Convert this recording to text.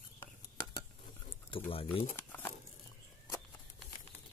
Tutup lagi.